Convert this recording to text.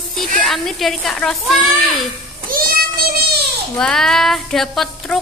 Si Amir dari Kak Rosi. Wah, dapat truk.